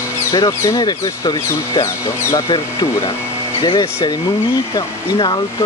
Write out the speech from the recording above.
Per ottenere questo risultato, l'apertura deve essere munita in alto.